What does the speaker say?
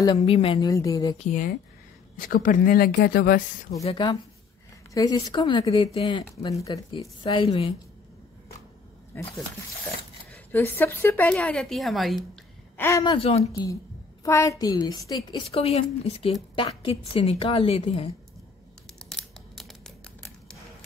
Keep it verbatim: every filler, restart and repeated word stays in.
लंबी मैनुअल दे रखी है, इसको पढ़ने लग गया तो बस हो गया काम। तो इसको हम रख देते हैं बंद करके साइड में। तो सबसे पहले आ जाती है हमारी अमेज़न की fire TV stick. इसको भी हम इसके पैकेट से निकाल लेते हैं।